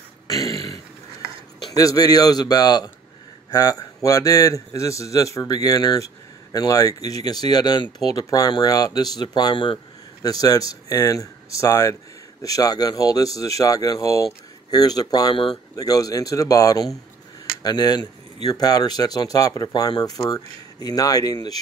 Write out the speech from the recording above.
This video is about how what I did is this is just for beginners, and like as you can see, I done pulled the primer out. This is the primer that sets inside the shotgun hole. This is the shotgun hole. Here's the primer that goes into the bottom, and then your powder sets on top of the primer for igniting the